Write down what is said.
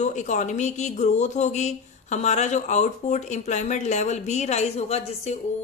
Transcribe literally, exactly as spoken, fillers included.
जो इकोनॉमी की ग्रोथ होगी, हमारा जो output, employment level भी राइज होगा, जिससे।